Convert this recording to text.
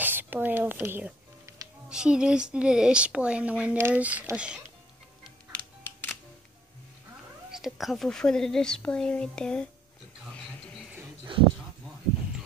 Display over here. See, there's the display in the windows. There's the cover for the display right there.